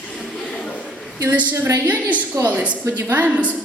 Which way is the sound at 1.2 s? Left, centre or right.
Right.